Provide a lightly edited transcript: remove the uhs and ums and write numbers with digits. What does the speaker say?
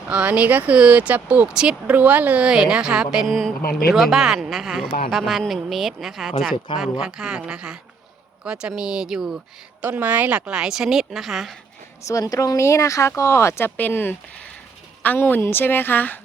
อ๋อนี่ก็คือจะปลูกชิดรั้วเลยนะคะ เป็น ประมาณเมตรหนึ่ง รั้วบ้านนะคะ รั้วบ้าน ประมาณ 1 เมตรนะคะ คอนเซ็ปต์ จากบ้าน ข้างรั้ว ข้างๆนะคะ ก็จะมีอยู่ต้นไม้หลากหลายชนิดนะคะ ส่วนตรงนี้นะคะก็จะเป็นองุ่นใช่ไหมคะ